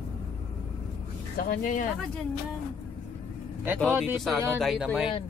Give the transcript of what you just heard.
Sa kanya yan. Baka dyan yan. Ito, dito sa ano, yan, dito Dynamite. yan.